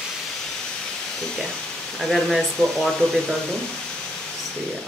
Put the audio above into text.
ठीक है, अगर मैं इसको ऑटो पे कर दूँ।